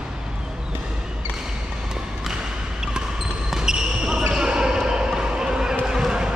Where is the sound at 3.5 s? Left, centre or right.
Centre.